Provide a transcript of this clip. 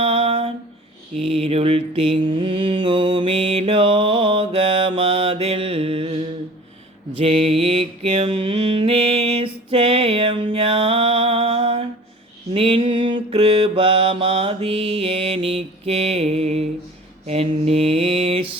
ഇരുൾ തിങ്ങുമി ലോകമതിൽ ജയിക്കും നിശ്ചയം ഞാൻ. നിൻ കൃപ മതി എനിക്കേ എന്നേശു.